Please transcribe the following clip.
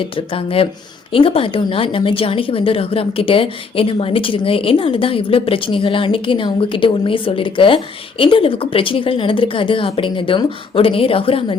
இருக்காங்க. இங்கே பார்த்தோம்னா நம்ம ஜானகி வந்து ரகுராம் கிட்ட என்னை மன்னிச்சிடுங்க, என்னால தான் இவ்வளோ பிரச்சனைகள், அன்னைக்கு நான் உங்ககிட்ட உண்மையை சொல்லியிருக்கேன், இந்த அளவுக்கு பிரச்சனைகள் நடந்திருக்காது அப்படின்னதும் உடனே ரகுராம்.